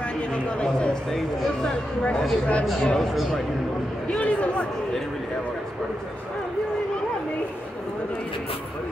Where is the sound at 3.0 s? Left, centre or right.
Centre.